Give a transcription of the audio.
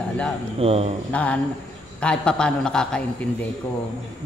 Alam. Oo. Na kahit papano nakakaintindi ko.